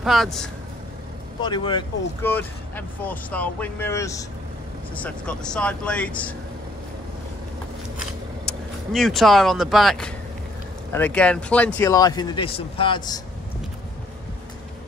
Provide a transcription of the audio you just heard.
Pads, bodywork all good, M4 style wing mirrors. As I said, it's got the side blades. New tyre on the back, and again, plenty of life in the discs and pads.